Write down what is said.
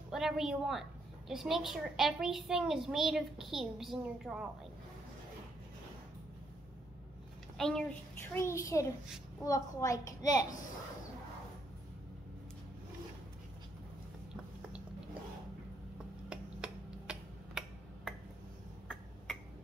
Whatever you want. Just make sure everything is made of cubes in your drawing. And your tree should look like this.